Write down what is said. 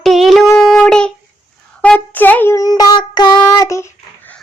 കാട്ടിലൂടെ ഒച്ചയുണ്ടാക്കാതെ.